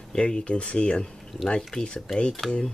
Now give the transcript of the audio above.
There you can see a nice piece of bacon.